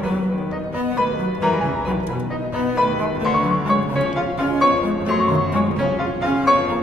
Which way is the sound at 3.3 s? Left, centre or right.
Centre.